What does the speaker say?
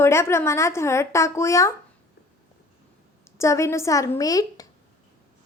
थोड्या प्रमाणात हळद टाकूया, चवीनुसार मीठ.